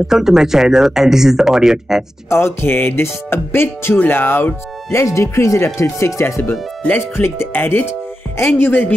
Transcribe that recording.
Welcome to my channel, and this is the audio test. Okay, this is a bit too loud. Let's decrease it up till 6 decibels. Let's click the edit and you will be